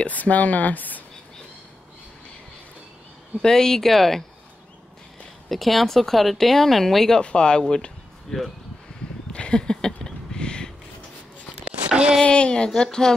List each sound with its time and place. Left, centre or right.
0.0 s speech: left
3.4 s speech: centre
5.5 s speech: centre
7.2 s speech: left
9.3 s a sound: left
11.6 s a sound: right
12.2 s speech: left